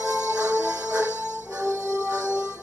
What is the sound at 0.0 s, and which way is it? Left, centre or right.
Music, right.